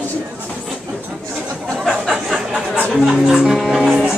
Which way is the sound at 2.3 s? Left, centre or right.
Centre.